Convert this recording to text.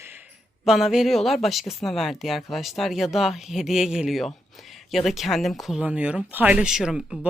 Bana veriyorlar, başkasına verdiği arkadaşlar, ya da hediye geliyor ya da kendim kullanıyorum. Paylaşıyorum. Bu